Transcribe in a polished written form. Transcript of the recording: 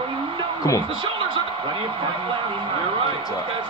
Come on. The shoulders are plenty of fight left. You're right. Kicked up.